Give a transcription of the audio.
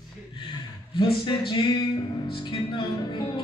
Você diz que não me